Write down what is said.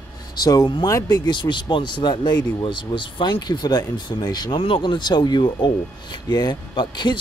So my biggest response to that lady was thank you for that information. I'm not going to tell you at all, yeah? But kids